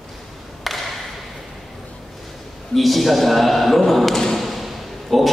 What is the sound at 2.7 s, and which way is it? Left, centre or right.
Speech, centre.